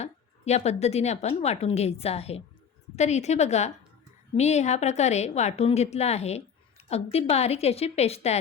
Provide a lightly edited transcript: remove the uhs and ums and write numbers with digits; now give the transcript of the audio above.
या पद्धतीने आपण वाटून घ्यायचं आहे. तर इथे बघा, मी ह्या प्रकारे वाटून घेतलं आहे. अगदी बारीक याची पेस्ट तयार.